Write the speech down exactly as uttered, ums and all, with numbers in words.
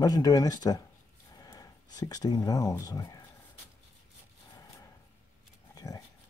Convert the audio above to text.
Imagine doing this to sixteen valves. Okay.